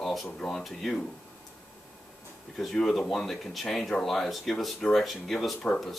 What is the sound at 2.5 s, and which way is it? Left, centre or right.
Speech, centre.